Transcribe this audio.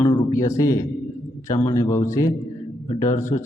રૂપિયા છે. સામાન્ય ભાવ છે 1800.